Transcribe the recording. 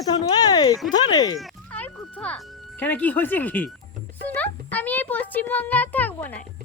এই কোথা রে? আর কোথা? কেন, কি হয়েছে কি? শোনো, আমি এই পশ্চিমবঙ্গে আর থাকবো না।